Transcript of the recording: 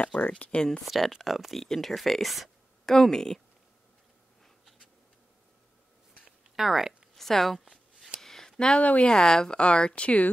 Network instead of the interface. Go me. Alright, so now that we have our two